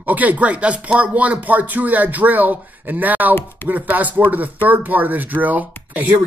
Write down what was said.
Okay, great. That's part one and part two of that drill. And now we're going to fast forward to the third part of this drill. And here we